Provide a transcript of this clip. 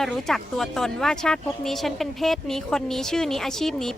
รู้จักตัวตนว่าชาติภพนี้ฉันเป็นเพศนี้คนนี้ชื่อนี้อาชีพนี้